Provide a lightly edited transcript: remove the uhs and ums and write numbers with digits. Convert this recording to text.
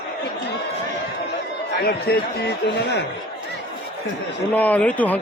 Yog KG tus no na. Tus no yog ib tug heev.